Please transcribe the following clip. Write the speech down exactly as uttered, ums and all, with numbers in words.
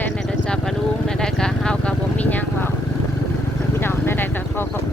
ในเด้อจ้าปะลุงในได้ก็เฮาก็บ่มีหยังเว้า พี่น้องในได้ก็ขอขอบ